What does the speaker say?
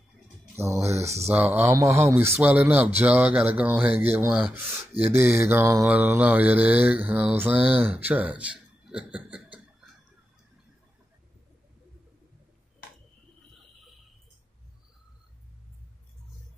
Go ahead, this is all my homies swelling up, Joe. I gotta go ahead and get one. You dig? On, let them know, you dig? You know what I'm saying? Church.